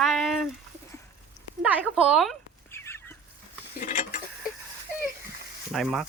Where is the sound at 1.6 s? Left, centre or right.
Centre.